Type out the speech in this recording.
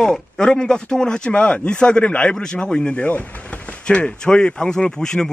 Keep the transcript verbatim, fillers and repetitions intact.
여러분과 소통을 하지만 인스타그램 라이브를 지금 하고 있는데요. 제, 저희 방송을 보시는